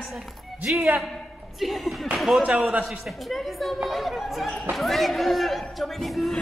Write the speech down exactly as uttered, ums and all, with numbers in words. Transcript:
ジーヤ、紅茶をお出しして。チョベリグー、チョベリグー。